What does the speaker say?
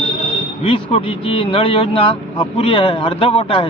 20 कोटीची नळ योजना अपुरी आहे, अर्धवट आहे.